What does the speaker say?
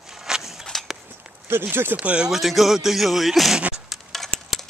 Benny Jackson play with the go to.